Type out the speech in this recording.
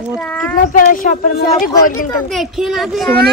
कितना प्यारा शॉपर मुझे गोल्डन कलर देखिए ना। सोने।